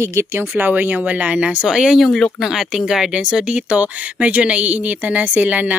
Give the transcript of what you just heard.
Higit yung flower niya, wala na. So, ayan yung look ng ating garden. So, dito, medyo naiinitan na sila.